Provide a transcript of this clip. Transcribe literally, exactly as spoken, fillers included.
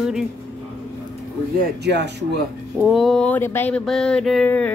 Butter. Where's that, Joshua? Oh, the baby butter.